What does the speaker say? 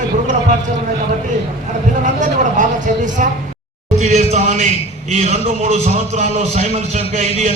గురుకుల పాఠశాలలు ఉన్నాయి కాబట్టి మన పిల్లలందరినీ కూడా బాగా చదివిస్తాం. పూర్తి చేస్తామని ఈ 2-3 సంవత్సరాల్లో సైమన్ శంకర్ ఇది.